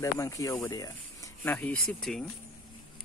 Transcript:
The monkey over there. Now he is sitting.